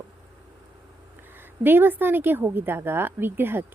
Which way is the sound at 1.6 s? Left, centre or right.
Right.